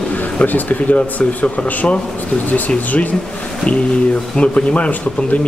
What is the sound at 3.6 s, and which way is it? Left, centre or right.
Speech, left.